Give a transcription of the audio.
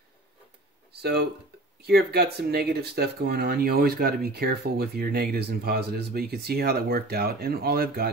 So here I've got some negative stuff going on. You always got to be careful with your negatives and positives, but you can see how that worked out. And all I've got